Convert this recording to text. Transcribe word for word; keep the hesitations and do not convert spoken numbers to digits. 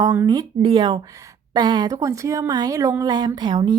องนิดเดียว แต่ทุกคนเชื่อไหมโรงแรมแถวนี้